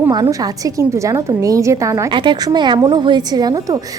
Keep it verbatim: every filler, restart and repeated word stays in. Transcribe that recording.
মানুষ আছে কিন্তু জানো তো, নেই যে তা নয়। এক এক সময় এমনও হয়েছে জানো তো।